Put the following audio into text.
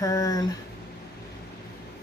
Turn.